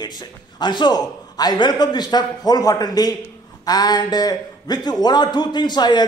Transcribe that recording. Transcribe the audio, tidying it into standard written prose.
And so I welcome this step wholeheartedly, and with one or two things I